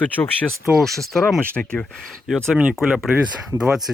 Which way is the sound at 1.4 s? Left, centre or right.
Centre.